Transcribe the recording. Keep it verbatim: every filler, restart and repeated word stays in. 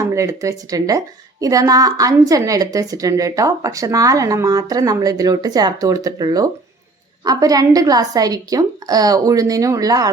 നമ്മൾ എടുത്തു വെച്ചിട്ടുണ്ട്. ഇത് അഞ്ചെണ്ണം എടുത്തു വെച്ചിട്ടുണ്ട് കേട്ടോ. പക്ഷെ നാലെണ്ണം മാത്രമേ നമ്മൾ ഇതിലോട്ട് ചേർത്ത് കൊടുത്തിട്ടുള്ളൂ. അപ്പോൾ രണ്ട് ഗ്ലാസ് ആയിരിക്കും ഉഴുന്നിനുള്ള.